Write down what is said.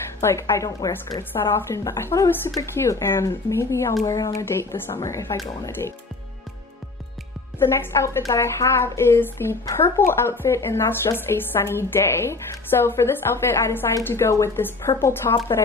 Like, I don't wear skirts that often, but I thought it was super cute, and maybe I'll wear it on a date this summer if I go on a date. The next outfit that I have is the purple outfit, and that's just a sunny day. So for this outfit, I decided to go with this purple top that I